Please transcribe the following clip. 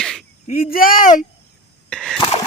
EJ!